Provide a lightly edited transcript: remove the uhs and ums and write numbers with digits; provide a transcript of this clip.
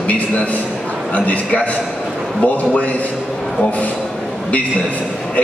Business and discuss both ways of business.